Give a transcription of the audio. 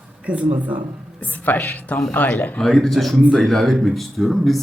Kızımızın. Süper. Tam aile. Ayrıca şunu da ilave etmek istiyorum. Biz